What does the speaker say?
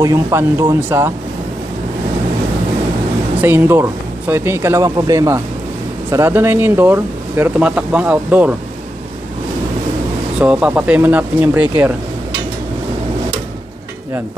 Yung fan doon sa indoor. So ito yung ikalawang problema. Sarado na yung indoor pero tumatakbo ang outdoor. So papatayin muna natin yung breaker. Yan.